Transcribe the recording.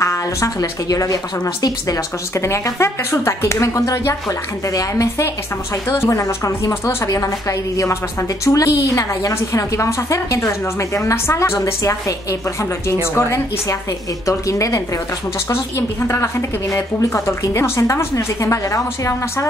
A Los Ángeles, que yo le había pasado unos tips de las cosas que tenía que hacer. Resulta que yo me encuentro ya con la gente de AMC, estamos ahí todos, bueno, nos conocimos todos, había una mezcla de idiomas bastante chula y nada, ya nos dijeron qué íbamos a hacer y entonces nos metieron en una sala donde se hace, por ejemplo, James Corden y se hace Talking Dead, entre otras muchas cosas, y empieza a entrar la gente que viene de público a Talking Dead. Nos sentamos y nos dicen: "Vale, ahora vamos a ir a una sala".